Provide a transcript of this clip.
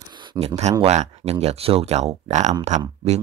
Những tháng qua, nhân vật Xô Chậu đã âm thầm biến.